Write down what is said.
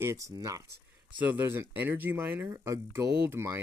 It's not. So there's an energy miner, a gold miner.